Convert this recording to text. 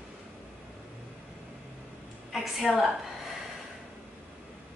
Exhale up.